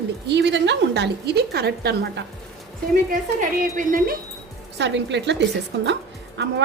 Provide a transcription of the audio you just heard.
ఈ విధంగా ఉండాలి, ఇది కరెక్ట్ అనమాట. సేమియా కేసరి రెడీ అయిపోయిందండి. సర్వింగ్ ప్లేట్లో తీసేసుకుందాం. అమ్మవారి.